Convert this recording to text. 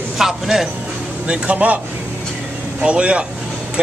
Popping in, and then come up, all the way up.